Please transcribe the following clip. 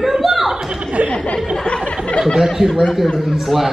So that kid right there that he's laughing.